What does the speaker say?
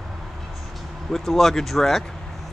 With the luggage rack.